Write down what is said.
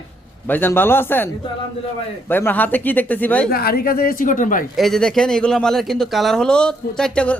ভাইজান ভালো আছেন? এই তো আলহামদুলিল্লাহ ভাই। ভাই আমরা হাতে কি দেখতেছি ভাই? আরি কাজে এসি কটন ভাই। এই যে দেখেন, এগুলো মালের কিন্তু কালার হলো চারটা করে।